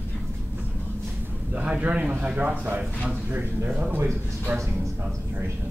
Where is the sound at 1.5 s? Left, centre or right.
Right.